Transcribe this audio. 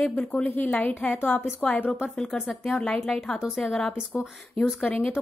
बिल्कुल ही लाइट है, तो आप इसको आईब्रो पर फिल कर सकते हैं और लाइट लाइट हाथों से अगर आप इसको यूज करेंगे तो।